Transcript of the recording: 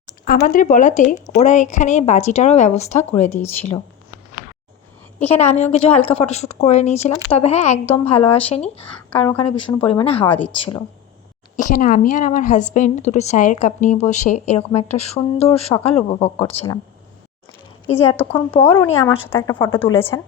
আমাদের বলাতে ওরা এখানে বাজিটারও ব্যবস্থা করে দিয়েছিল। এখানে আমিও কিছু হালকা ফটোশ্যুট করে নিয়েছিলাম, তবে হ্যাঁ, একদম ভালো আসেনি, কারণ ওখানে ভীষণ পরিমাণে হাওয়া দিচ্ছিল। এখানে আমি আর আমার হাজব্যান্ড দুটো চায়ের কাপ নিয়ে বসে এরকম একটা সুন্দর সকাল উপভোগ করছিলাম। এই যে এতক্ষণ পর উনি আমার সাথে একটা ফটো তুলেছেন।